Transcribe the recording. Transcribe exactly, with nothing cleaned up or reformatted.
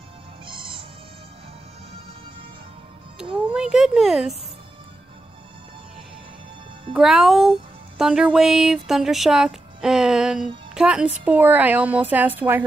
Oh my goodness. Growl, Thunderwave, Thundershock, and Cotton Spore. I almost asked why her